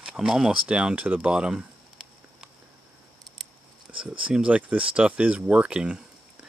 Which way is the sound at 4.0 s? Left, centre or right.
Centre.